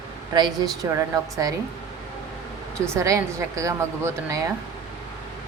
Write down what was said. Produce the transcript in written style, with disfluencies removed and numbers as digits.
Try చేసి చూడండి ఒకసారి. చూసారా ఎంత చక్కగా మగ్గిపోతున్నాయో.